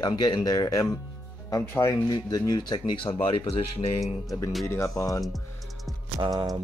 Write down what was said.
I'm getting there. I'm trying the new techniques on body positioning. I've been reading up on.